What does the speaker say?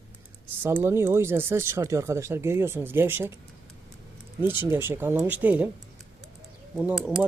Sallanıyor, o yüzden ses çıkartıyor arkadaşlar. Görüyorsunuz gevşek. Niçin gevşek anlamış değilim. Bundan umarım.